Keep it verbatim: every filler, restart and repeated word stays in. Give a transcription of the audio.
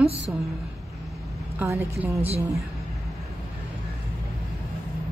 Consumo. Olha que lindinha.